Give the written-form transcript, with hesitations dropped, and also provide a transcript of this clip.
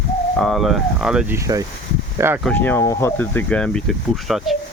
Ale dzisiaj jakoś nie mam ochoty tych gołębi tych puszczać.